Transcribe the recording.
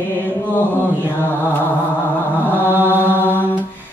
고향.